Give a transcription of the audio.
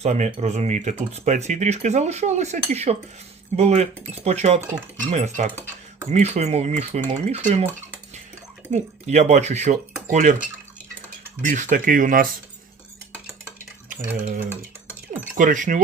Самі розумієте, тут спеції трішки залишалися, ті, що були спочатку. Ми ось так вмішуємо, вмішуємо, вмішуємо. Ну, я бачу, що колір більш такий у нас ну, коричневий.